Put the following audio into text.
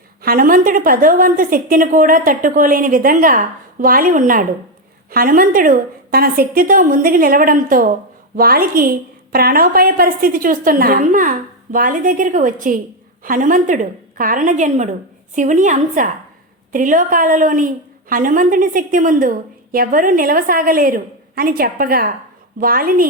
హనుమంతుడు 10వ వంతు శక్తిని కూడా తట్టుకోలేని విధంగా వాలి ఉన్నాడు. హనుమంతుడు తన శక్తితో ముందుకు నిలవడంతో వాలికి ప్రాణోపాయ పరిస్థితి చూస్తున్న బ్రహ్మ వాలి దగ్గరకు వచ్చి, హనుమంతుడు కారణజన్ముడు, శివుని అంశ, త్రిలోకాలలోని హనుమంతుని శక్తి ముందు ఎవ్వరూ నిలవసాగలేరు అని చెప్పగా వాలిని.